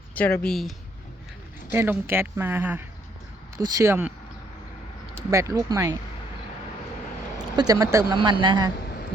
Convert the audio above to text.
จระบี ได้ลมแก๊สมาค่ะ ตู้เชื่อม แบตลูกใหม่ ก็จะมาเติมน้ำมันนะคะ